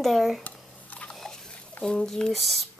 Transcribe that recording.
There, and you